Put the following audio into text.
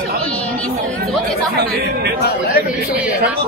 你是自我介绍下吗？